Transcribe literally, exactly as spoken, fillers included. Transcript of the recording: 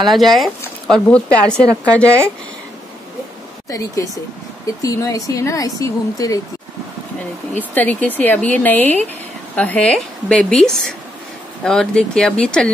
जाए और बहुत प्यार से रखा जाए। तरीके से ये तीनों ऐसी है ना, ऐसी घूमते रहती है इस तरीके से। अब ये नए है बेबीज और देखिए अब ये चलने।